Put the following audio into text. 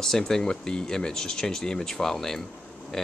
Same thing with the image, just change the image file name.